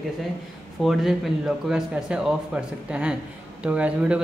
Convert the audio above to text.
से 4G pin lock को guys कैसे ऑफ कर सकते हैं। तो गाइस वीडियो।